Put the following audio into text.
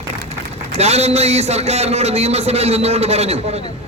ഞാനന്ന് ഈ സർക്കാരിനോട് നിയമസഭയിൽ നിന്നുകൊണ്ട് പറഞ്ഞു.